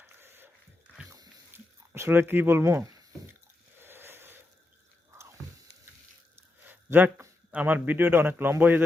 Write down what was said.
আসলে কি বলবো, যাক আমার ভিডিওটা অনেক লম্বা হয়ে।